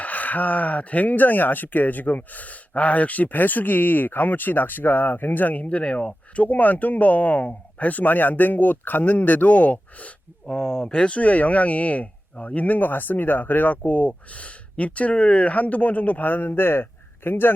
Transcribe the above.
굉장히 아쉽게 지금 역시 배수기 가물치 낚시가 굉장히 힘드네요. 조그만 뜸벙 배수 많이 안 된 곳 갔는데도 배수의 영향이 있는 것 같습니다. 그래갖고 입질을 한두 번 정도 받았는데 굉장히.